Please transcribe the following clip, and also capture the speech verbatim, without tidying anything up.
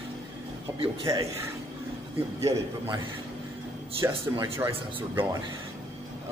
I'll be okay. I think I'll get it, but my chest and my triceps are gone.